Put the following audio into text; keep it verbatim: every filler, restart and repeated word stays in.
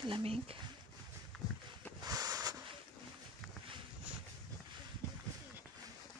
Lamig.